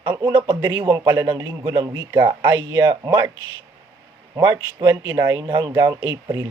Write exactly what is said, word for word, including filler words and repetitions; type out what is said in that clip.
Ang unang pagdiriwang pala ng Linggo ng Wika ay uh, March. March twenty-nine hanggang April.